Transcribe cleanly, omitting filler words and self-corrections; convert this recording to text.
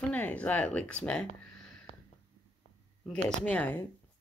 Funny, it's like licks me and gets me out.